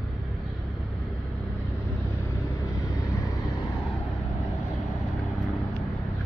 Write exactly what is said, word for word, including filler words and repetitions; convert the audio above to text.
(no speech)